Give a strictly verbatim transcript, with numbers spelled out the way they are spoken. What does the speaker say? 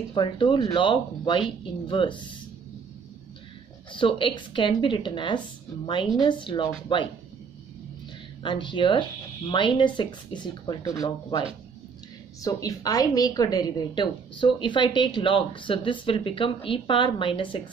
Equal to log y inverse. So x can be written as minus log y, and here minus x is equal to log y. So if I make a derivative, so if I take log, so this will become e power minus x.